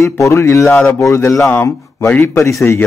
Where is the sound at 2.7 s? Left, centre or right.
Left.